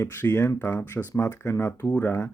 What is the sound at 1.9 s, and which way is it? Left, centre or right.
Speech, left.